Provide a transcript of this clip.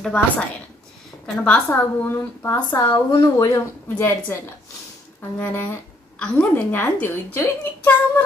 പാസ്സായേനെ. കാരണം പാസ്സാവൂന്ന് പോലും വിചാരിച്ചതല്ല. അങ്ങനെ ഞാൻ ചോദിച്ചു, ഇനി ക്യാമറ.